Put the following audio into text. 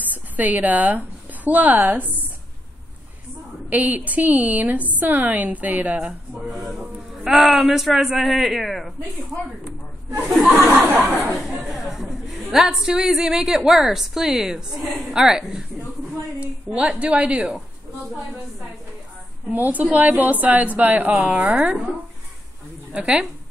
Theta plus 18 sine theta. Oh, Miss Rice, I hate you. Make it harder. That's too easy. Make it worse, please. All right. No complaining. What do I do? Multiply both sides by r. Multiply both sides by r. Okay.